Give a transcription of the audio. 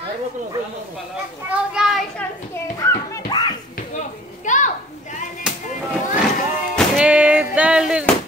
Oh gosh, I'm scared. Go! Dale.